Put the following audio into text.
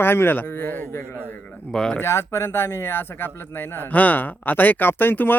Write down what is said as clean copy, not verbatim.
पाहायला मिळाला. वेगळा वेगळा. म्हणजे आजपर्यंत आम्ही हे असं कापलंच नाही ना. हां, आता हे कापताना तुम्हाला.